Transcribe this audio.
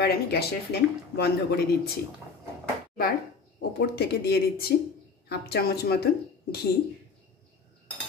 এবার আমি গ্যাসের ফ্লেম বন্ধ করে দিচ্ছি। এবার ওপর থেকে দিয়ে দিচ্ছি হাফ চামচ মতন ঘি।